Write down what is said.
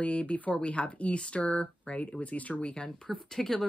Before we have Easter, right? It was Easter weekend, particularly.